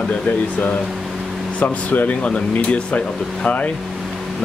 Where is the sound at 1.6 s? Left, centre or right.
Left.